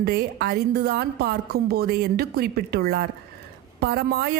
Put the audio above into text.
அறிந்துதான் பார்க்கும் போதே என்று குறிப்பிட்டுள்ளார். பரமாய.